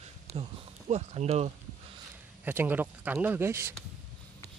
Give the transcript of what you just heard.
Tuh, wah kandel. Eceng gondok kandel guys.